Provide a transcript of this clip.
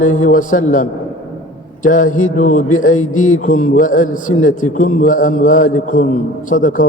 Ve sellem. Cahidu bi eydikum ve elsinetikum ve emvalikum. Sadaka.